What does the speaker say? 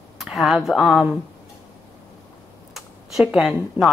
Have chicken.